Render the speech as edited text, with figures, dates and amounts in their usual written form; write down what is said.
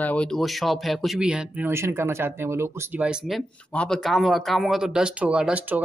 वो शॉप है, कुछ भी है, रिनोवेशन करना चाहते हैं वो लोग उस डिवाइस में, वहाँ पर काम होगा तो डस्ट होगा।